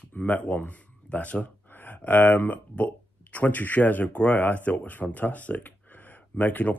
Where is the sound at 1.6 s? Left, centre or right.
Left.